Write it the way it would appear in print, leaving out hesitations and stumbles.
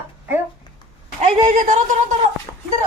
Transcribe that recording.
আয়ো। এই যে, এই যে, ধরো, ধরো, ধরো, ধরো।